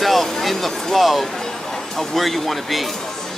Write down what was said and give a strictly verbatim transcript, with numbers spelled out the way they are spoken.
In the flow of where you want to be.